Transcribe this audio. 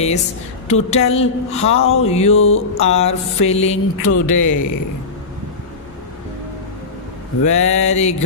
To tell how you are feeling today. Very good.